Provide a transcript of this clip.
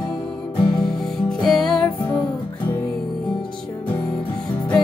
Careful creature made.